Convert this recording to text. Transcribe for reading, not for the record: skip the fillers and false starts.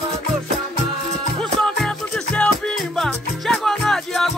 O São Bento de seu Bimba chegou na diagonal.